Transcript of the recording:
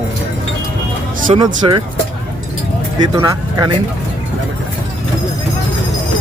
Sunod, sir. Dito na, kanin.